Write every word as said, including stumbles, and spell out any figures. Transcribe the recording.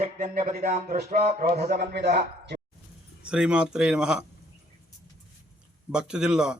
శక్త్యన్యపతితాం దృష్ట్వా క్రోధసమన్వితః. శ్రీమాత్రే నమః. భక్తజనుల.